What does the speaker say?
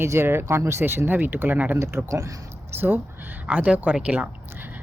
Major conversation தான் வீட்டுக்குள்ளே நடந்துகிட்ருக்கும். So அதை குறைக்கலாம்.